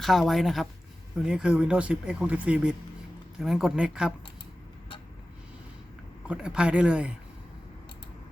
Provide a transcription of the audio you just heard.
ค่าไว้นะครับ ตัวนี้คือ Windows 10 x 64 บิต จากนั้นกด next ครับ กด apply ได้เลย